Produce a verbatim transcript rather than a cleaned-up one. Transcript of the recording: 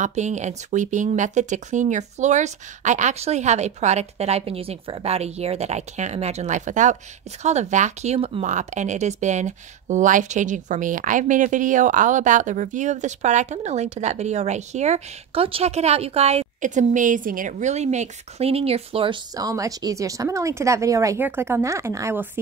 Mopping and sweeping method to clean your floors. I actually have a product that I've been using for about a year that I can't imagine life without. It's called a vacuum mop, and it has been life-changing for me. I've made a video all about the review of this product. I'm gonna link to that video right here. Go check it out, you guys. It's amazing, and it really makes cleaning your floor so much easier. So I'm gonna link to that video right here. Click on that, and I will see